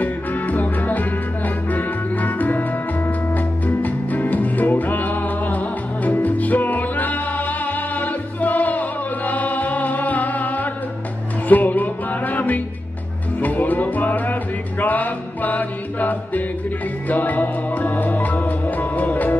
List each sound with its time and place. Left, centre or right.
0.0 s music: left